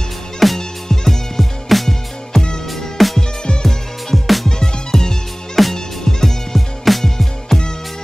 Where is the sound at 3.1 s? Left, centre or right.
Left.